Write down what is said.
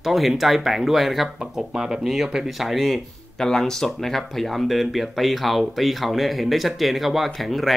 ต้องเห็นใจแปงด้วยนะครับประกบมาแบบนี้ก็เพชรวิชัยนี่กำลังสดนะครับพยายามเดินเปียดตีเข่าเนี่ยเห็นได้ชัดเจนนะครับว่าแข็งแรง